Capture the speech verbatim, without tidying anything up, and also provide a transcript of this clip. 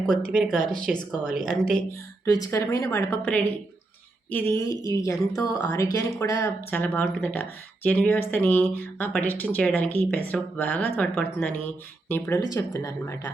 కొత్తిమీర గార్నిష్ చేసుకోవాలి. అంతే, రుచికరమైన వడపప్పు రెడీ. ఇది ఎంతో ఆరోగ్యానికి కూడా చాలా బాగుంటుందట. జీర్ణ వ్యవస్థని పటిష్టం చేయడానికి ఈ పెసరపప్పు బాగా తోడ్పడుతుందని నిపుణులు చెప్తున్నారనమాట.